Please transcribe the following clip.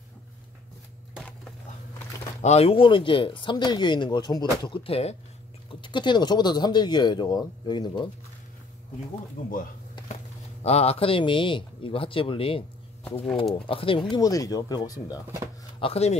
아, 요거는 이제 3대1 기어 있는 거 전부 다 저 끝에 있는 거 전부 다 3대1 기어예요. 저건 여기 있는 건. 그리고 이건 뭐야? 아, 아카데미 이거 핫제블린 요거 아카데미 후기 모델이죠. 별거 없습니다. 아카데미.